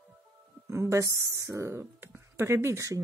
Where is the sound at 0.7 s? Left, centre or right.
Right.